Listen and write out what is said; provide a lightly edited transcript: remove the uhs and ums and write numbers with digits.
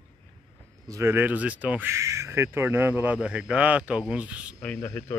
Os veleiros estão retornando lá da regata, alguns ainda retornando.